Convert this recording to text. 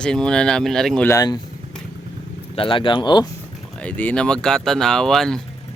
Muna namin na ring ulan. Talagang oh, ay di na magkatanawan.